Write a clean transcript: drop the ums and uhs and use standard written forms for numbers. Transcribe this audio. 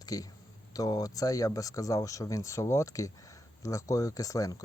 То це я би сказав, що він солодкий з легкою кислинкою.